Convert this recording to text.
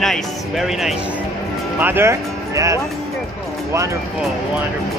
Nice, very nice. Mother? Yes. Wonderful. Wonderful, wonderful.